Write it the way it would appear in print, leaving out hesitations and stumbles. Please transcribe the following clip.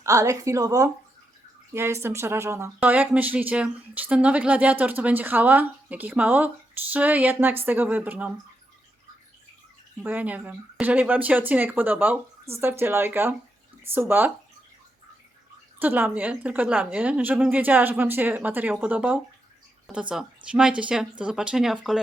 Ale chwilowo ja jestem przerażona. To jak myślicie, czy ten nowy gladiator to będzie hała? Jakich mało? Czy jednak z tego wybrną? Bo ja nie wiem. Jeżeli wam się odcinek podobał, zostawcie lajka, suba. To dla mnie, tylko dla mnie, żebym wiedziała, że wam się materiał podobał. To co? Trzymajcie się, do zobaczenia w kolejnym.